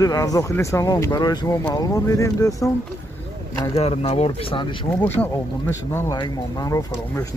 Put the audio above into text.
Аз дохили салон барои шумо маълумот медиҳем, дӯстон. Агар навор писанди шумо бошад, обуна шудан, лайк монданро фаромӯш.